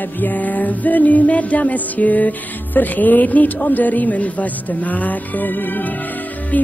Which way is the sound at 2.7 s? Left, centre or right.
Left.